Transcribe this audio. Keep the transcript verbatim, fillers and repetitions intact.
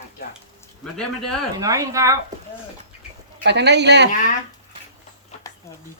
มาเด้อมาเด้อ น้อยกินข้าว ไปทางไหนอีกแล้ว นะ สวัสดี